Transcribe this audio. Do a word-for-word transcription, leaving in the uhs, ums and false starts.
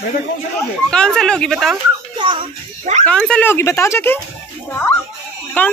कौन सा लोगी बताओ, कौन सा लोगी बताओ जाके। कौन?